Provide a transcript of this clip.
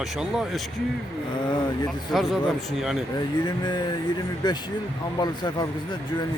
Maşallah eski Ha, yedi var. tarz adamsın yani. 20-25 yıl Ambarlı Çay Fabrikası'nda güvenlik.